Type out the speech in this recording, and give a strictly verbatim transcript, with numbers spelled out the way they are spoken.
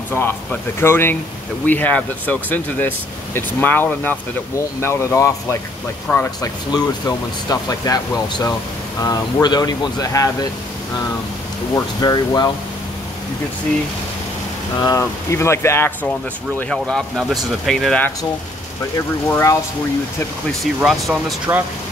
Off. But the coating that we have that soaks into this, it's mild enough that it won't melt it off like, like products like fluid film and stuff like that will. So um, we're the only ones that have it. Um, it works very well. You can see um, even like the axle on this really held up. Now this is a painted axle, but everywhere else where you would typically see rust on this truck,